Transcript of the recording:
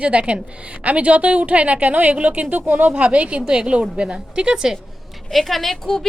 যে দেখেন, আমি যতই উঠাই না কেন এগুলো কিন্তু কোনোভাবেই কিন্তু এগুলো উঠবে না, ঠিক আছে? এখানে খুবই।